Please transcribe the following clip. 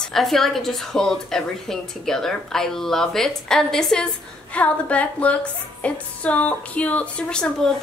I feel like it just holds everything together. I love it. And this is how the back looks. It's so cute, super simple.